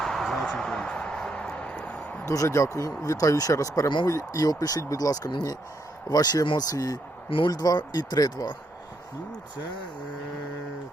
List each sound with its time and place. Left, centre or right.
0.0 s a sound: centre
2.2 s speech: left
7.3 s speech: left